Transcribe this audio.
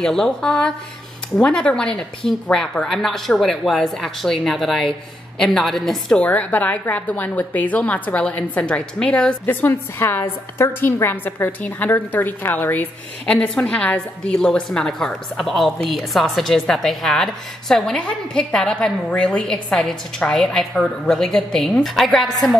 Aloha. One other one in a pink wrapper. I'm not sure what it was actually now that I am not in the store, but I grabbed the one with basil, mozzarella, and sun-dried tomatoes. This one has 13 grams of protein, 130 calories, and this one has the lowest amount of carbs of all the sausages that they had. So I went ahead and picked that up. I'm really excited to try it. I've heard really good things. I grabbed some